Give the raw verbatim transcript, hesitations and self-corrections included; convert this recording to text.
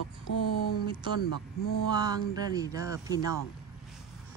บักฮุ่งมีต้นบักม่วงเด้อนี่เด้อพี่น้อง